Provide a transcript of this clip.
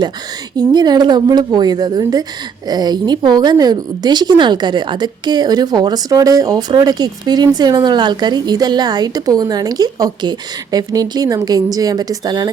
ഇങ്ങനെയാണ് നമ്മൾ പോയത്. അതുകൊണ്ട് ഇനി പോകാൻ ഉദ്ദേശിക്കുന്ന ആൾക്കാർ, അതൊക്കെ ഒരു forest road of റോഡൊക്കെ എക്സ്പീരിയൻസ് ചെയ്യണമെന്നുള്ള ആൾക്കാർ ഇതെല്ലാം ആയിട്ട് പോകുന്നതാണെങ്കിൽ ഓക്കെ, ഡെഫിനറ്റ്ലി നമുക്ക് എൻജോയ് ചെയ്യാൻ പറ്റിയ സ്ഥലമാണ്.